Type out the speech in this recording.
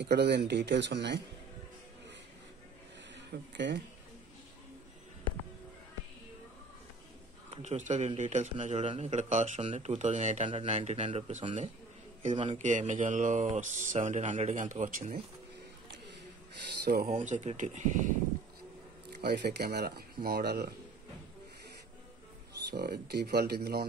ఇక్కడ దీని డీటెయిల్స్ ఉన్నాయి. ఓకే, ఇక్కడ చూస్తే దీని డీటెయిల్స్ ఉన్నాయి చూడండి. ఇక్కడ కాస్ట్ ఉంది 2899 రూపీస్ ఉంది. ఇది మనకి అమెజాన్లో 1700కి ఎంతకు వచ్చింది. So home security WiFi camera model, so default ఇందులో.